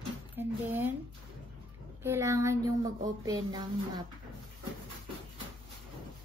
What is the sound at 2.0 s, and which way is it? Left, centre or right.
Speech, centre.